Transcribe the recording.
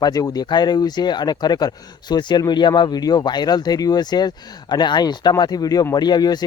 જેવું દેખાઈ રહ્યું છે અને ખરેખર સોશિયલ મીડિયામાં વિડીયો વાયરલ થઈ રહ્યો છે અને આ ઇન્સ્ટામાંથી વિડીયો મળી આવ્યો છે.